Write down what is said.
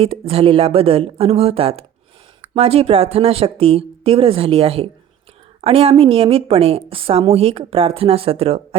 झालेला बदल अनुभवतात. माझी प्रार्थनाशक्ती तीव्र झाली आहे आणि आम्ही नियमितपणे सामूहिक प्रार्थनासत्र.